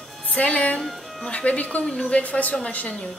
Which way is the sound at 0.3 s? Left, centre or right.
Left.